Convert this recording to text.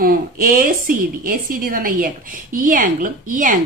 ACD, ACD എന്ന് പറഞ്ഞാൽ ഈ ആംഗിൾ, ഈ ആംഗിളും ഈ ആംഗിളും.